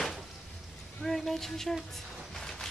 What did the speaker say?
Wearing matching shirts.